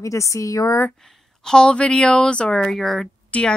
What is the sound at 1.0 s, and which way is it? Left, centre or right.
Speech, centre.